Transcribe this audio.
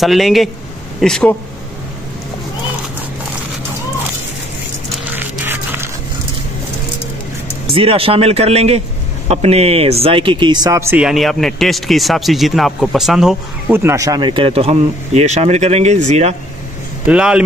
लेंगे इसको। ज़ीरा शामिल कर लेंगे अपने जायके के हिसाब से, यानी अपने टेस्ट के हिसाब से जितना आपको पसंद हो उतना शामिल करें। तो हम ये शामिल करेंगे ज़ीरा, लाल।